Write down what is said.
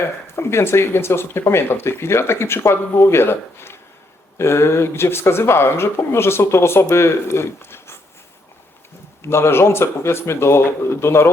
Tam więcej osób nie pamiętam w tej chwili, ale takich przykładów było wiele, gdzie wskazywałem, że pomimo, że są to osoby należące, powiedzmy, do narodu,